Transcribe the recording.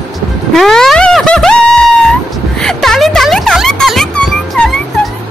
তালি তালি তালি তালি তালি তালি।